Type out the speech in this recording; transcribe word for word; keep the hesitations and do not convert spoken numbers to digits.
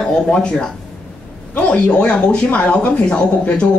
我冇得住啦。咁我而我又冇錢買樓，咁其實我焗住租。